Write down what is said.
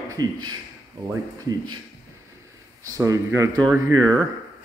Peach, a light peach. So you got a door here.